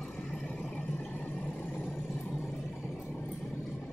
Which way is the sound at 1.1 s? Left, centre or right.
Left.